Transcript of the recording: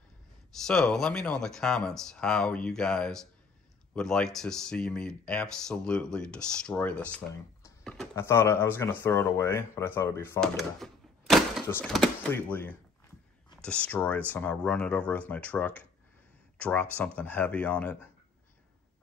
So let me know in the comments how you guys would like to see me absolutely destroy this thing. I thought I was going to throw it away, but I thought it'd be fun to just completely destroy it somehow, run it over with my truck, drop something heavy on it.